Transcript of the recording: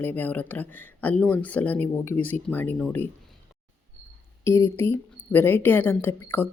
ಅವ್ರ ಹತ್ರ. ಅಲ್ಲೂ ಒಂದು ಸಲ ನೀವು ಹೋಗಿ ವಿಸಿಟ್ ಮಾಡಿ ನೋಡಿ. ಈ ರೀತಿ ವೆರೈಟಿ ಆದಂಥ ಪಿಕಾಕ್.